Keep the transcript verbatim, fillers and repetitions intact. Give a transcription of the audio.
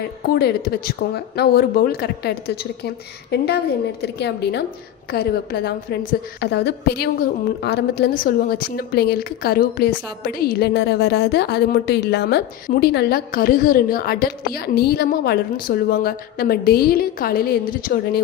கூட எடுத்து வச்சுக்கோங்க. நான் ஒரு பவுல் கரெக்டாக எடுத்து வச்சுருக்கேன். ரெண்டாவது என்ன எடுத்திருக்கேன் அப்படின்னா கருவேப்பிலை தான் ஃப்ரெண்ட்ஸு. அதாவது பெரியவங்க முன் ஆரம்பத்துலேருந்து சொல்லுவாங்க, சின்ன பிள்ளைங்களுக்கு கருவேப்பிலையை சாப்பிட இளநரை வராது, அது மட்டும் இல்லாமல் முடி நல்லா கருகருன்னு அடர்த்தியாக நீளமாக வளரும்னு சொல்லுவாங்க. நம்ம டெய்லி காலையில் எழுந்திரிச்ச உடனே.